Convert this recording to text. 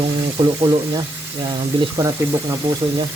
Yung kulo-kulo niya. Yan, ang bilis pa na tibok ng puso niya.